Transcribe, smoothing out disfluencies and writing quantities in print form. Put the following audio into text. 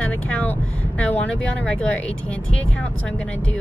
Account, and I want to be on a regular AT&T account, so I'm gonna do